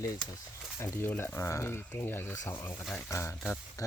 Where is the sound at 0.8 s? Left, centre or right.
Left.